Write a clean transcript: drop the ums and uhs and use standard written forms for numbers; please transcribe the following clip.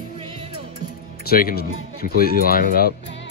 So you can completely line it up.